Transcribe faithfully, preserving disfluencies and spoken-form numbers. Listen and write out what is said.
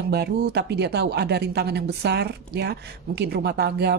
Baru, tapi dia tahu ada rintangan yang besar ya, mungkin rumah tangga.